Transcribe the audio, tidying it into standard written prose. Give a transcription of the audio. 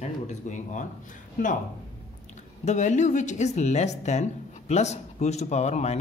What is going on now? The value which is less than plus 2 to power minus.